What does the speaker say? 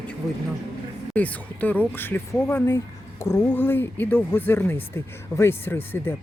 Видно. Рис хуторок шліфований, круглий і довгозернистий. Весь рис іде.